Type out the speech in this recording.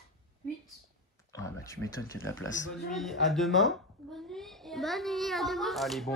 8. Ah bah tu m'étonnes qu'il y a de la place. Bonne nuit, à demain. Bonne nuit et Bonne nuit, à demain. Allez, bon.